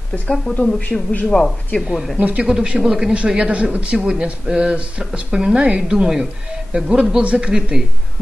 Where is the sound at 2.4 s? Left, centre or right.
Centre.